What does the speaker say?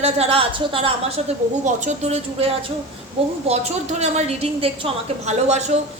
যারা আছো তারা আমার সাথে বহু বছর ধরে জুড়ে আছো, বহু বছর ধরে আমার রিডিং দেখছো, আমাকে ভালোবাসো।